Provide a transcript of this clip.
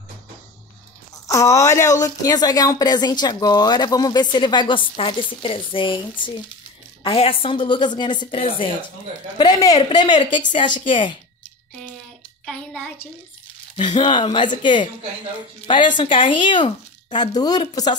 Olha, o Luquinhas vai ganhar um presente agora. Vamos ver se ele vai gostar desse presente. A reação do Lucas ganhando esse presente. Primeiro, o que que você acha que é? É, carrinho da Hot Wheels. Mais o quê? Parece um carrinho? Tá duro? Só.